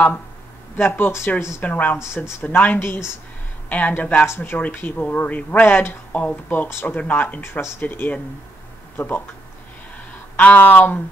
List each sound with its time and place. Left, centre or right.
0.7 s speech: left
1.6 s speech: left
5.7 s speech: left
7.0 s speech: left
10.4 s speech: left